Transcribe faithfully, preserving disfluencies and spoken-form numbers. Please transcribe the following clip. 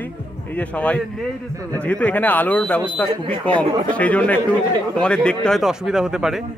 এই যে সবাই, যেহেতু এখানে আলোর ব্যবস্থা খুবই কম সেই জন্য একটু তোমাদের দেখতে হয়তো অসুবিধা হতে পারে।